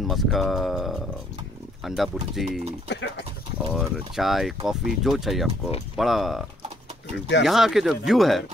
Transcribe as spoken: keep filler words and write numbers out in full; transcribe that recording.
मस्का, अंडा भुर्जी और चाय, कॉफ़ी, जो चाहिए आपको। बड़ा यहाँ के जो व्यू है।